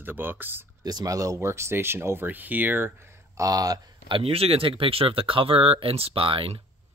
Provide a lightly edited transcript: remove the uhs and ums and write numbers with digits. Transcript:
The books. This is my little workstation over here. I'm usually going to take a picture of the cover and spine.